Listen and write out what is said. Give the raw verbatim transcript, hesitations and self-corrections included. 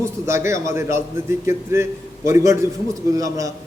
সমস্ত জায়গায় আমাদের রাজনৈতিক ক্ষেত্রে, পরিবার জীবন, সমস্ত কিছু আমরা।